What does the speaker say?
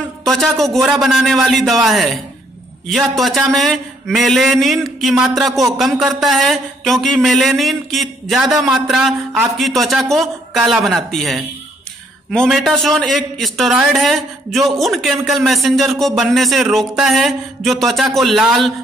त्वचा को गोरा बनाने वाली दवा है। यह त्वचा में मेलेनिन की मात्रा को कम करता है, क्योंकि मेलेनिन की ज्यादा मात्रा आपकी त्वचा को काला बनाती है। मोमेटासोन एक स्टेरॉयड है जो उन केमिकल मैसेंजर को बनने से रोकता है जो त्वचा को लाल,